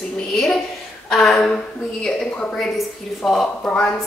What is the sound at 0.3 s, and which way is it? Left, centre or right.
A woman's voice, centre.